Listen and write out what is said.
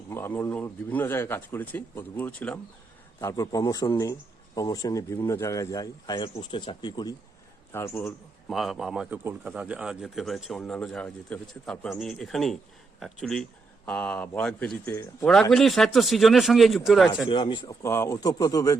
আমি অন্য বিভিন্ন জায়গায় কাজ করেছি, মধুপুরও ছিলাম। তারপর প্রমোশন নেই, প্রমোশন নিয়ে বিভিন্ন জায়গায় যাই, হায়ার পোস্টে চাকরি করি। তারপর আমাকে কলকাতা যেতে হয়েছে, অন্যান্য জায়গায় যেতে হয়েছে। তারপর আমি এখানেই অ্যাকচুয়ালি বরাক ভ্যালিতে। বরাকভ্যালি সাহিত্য সৃজনের সঙ্গে যুক্ত রয়েছেন। আমি ওতপ্রোতভাবে।